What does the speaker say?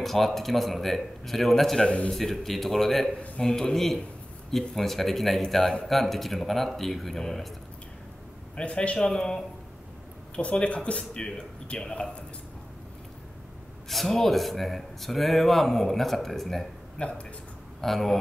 変わってきますので、それをナチュラルに見せるっていうところで、本当に1本しかできないギターができるのかなっていうふうに思いました。あれ、最初塗装で隠すっていう意見はなかったんですか？そうですね、それはもうなかったですね。なかったですか？